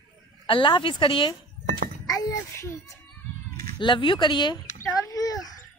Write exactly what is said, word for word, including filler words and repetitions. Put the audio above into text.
अल्लाह हाफिज़ करिए। अल्लाह हाफिज़। लव you करिए। Love you.